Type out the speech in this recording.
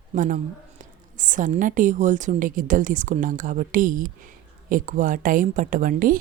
మనం సన్నటి హోల్స్ ఉండే గిద్దలు తీసుకున్నాం కాబట్టి ఎక్కువ టైం పట్టవండి.